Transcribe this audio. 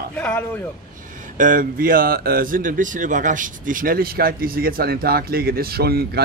Ja, hallo Jörg. Wir sind ein bisschen überrascht. Die Schnelligkeit, die Sie jetzt an den Tag legen, ist schon